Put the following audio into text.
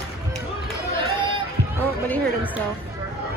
Oh, but he hurt himself.